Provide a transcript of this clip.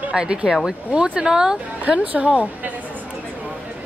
Ej, det kan jeg jo ikke bruge til noget. Hønsehår.